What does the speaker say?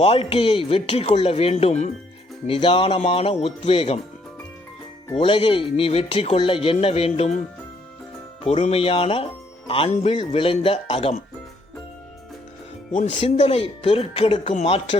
வாழ்க்கையை வெற்றி கொள்ள வேண்டும் நிதானமான உத்வேகம். உலகை நீ வெற்றி கொள்ள என்ன வேண்டும்? பொறுமையான அன்பில் விளைந்த அகம். உன் சிந்தனை பெருக்கெடுக்கும் ஆற்றல்.